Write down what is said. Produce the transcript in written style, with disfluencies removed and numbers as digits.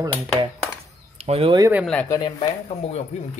45k. Mọi lưu ý với em là kênh em bán không mua dòng phí vận chuyển.